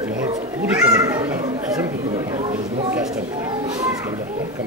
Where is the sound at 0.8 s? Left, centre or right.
Centre.